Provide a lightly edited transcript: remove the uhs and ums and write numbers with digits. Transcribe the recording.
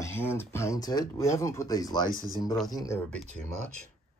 Hand painted. We haven't put these laces in, but I think they're a bit too much.